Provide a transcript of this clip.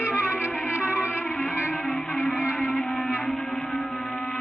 (no speech)